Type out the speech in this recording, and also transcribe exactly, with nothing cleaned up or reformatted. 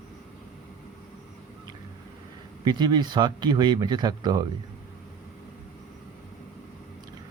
পৃথিবীর সাক্ষী হয়ে বেঁচে থাকতে হবে।